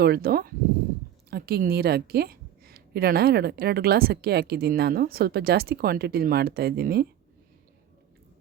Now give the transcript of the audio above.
ತೊಳೆದು ಅಕ್ಕಿಗೆ ನೀರು ಹಾಕಿ ಇಡೋಣ. ಎರಡು ಗ್ಲಾಸ್ ಅಕ್ಕಿ ಹಾಕಿದ್ದೀನಿ ನಾನು. ಸ್ವಲ್ಪ ಜಾಸ್ತಿ ಕ್ವಾಂಟಿಟಿಲಿ ಮಾಡ್ತಾಯಿದ್ದೀನಿ.